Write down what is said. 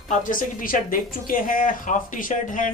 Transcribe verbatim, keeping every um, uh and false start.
आप जैसे कि टी शर्ट देख चुके हैं, half T shirt है।